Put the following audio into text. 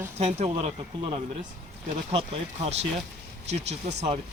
Tente olarak da kullanabiliriz. Ya da katlayıp karşıya cırt cırtla sabitleyebiliriz.